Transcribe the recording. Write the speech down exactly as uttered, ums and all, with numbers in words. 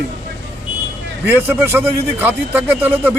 BSF এর সাথে যদি খাতির থাকে, তাহলে তো।